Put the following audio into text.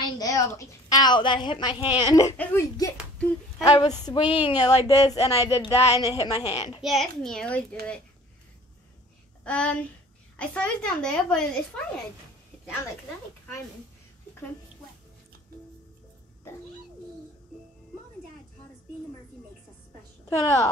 There, I'm like, Ow, that hit my hand. That's what you get. I was swinging it like this, and I did that, and it hit my hand. Yeah, that's me. I always do it. I saw it was down there, but it's funny. It's down there because I like climbing. I climb. What? Mom and Dad taught us being a Murphy makes us special. Turn it off.